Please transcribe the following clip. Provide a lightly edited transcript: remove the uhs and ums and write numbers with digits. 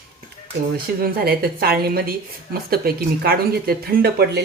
तर शिजून झाले तर चाळणीमध्ये मस्तपैकी मी काढून घेतले, थंड पडलेले.